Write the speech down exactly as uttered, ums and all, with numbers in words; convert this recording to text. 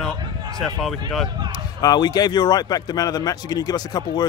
Out, see how far we can go. Uh, we gave your right back the man of the match. Can you give us a couple words?